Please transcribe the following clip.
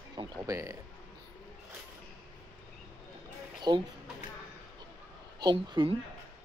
Xong có vẻ không hứng.